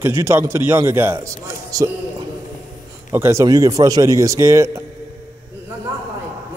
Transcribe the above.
Because you're talking to the younger guys. So, okay, so when you get frustrated, you get scared? Not like.